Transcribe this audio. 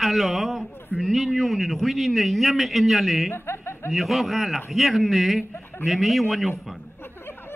Alors, une union d'une ruinine nyame enyale, ni rora l'arrière-nez, nemi wanyopan.